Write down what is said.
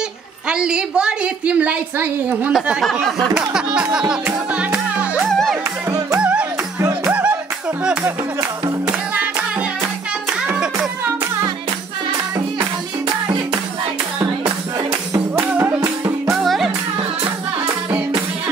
अलि बढी तिमीलाई चाहिँ हुन्छ कि।